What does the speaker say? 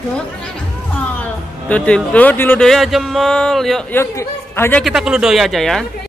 Tuh di Lodoyo aja mall. Yuk, yuk, hanya kita ke Lodoyo aja ya.